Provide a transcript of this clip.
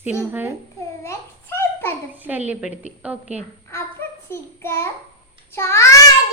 സിംഹം ശല്യപ്പെടുത്തി. ശല്യപ്പെടുത്തി. ഓക്കെ. അപ്പൊ സിംഹം ചാടി.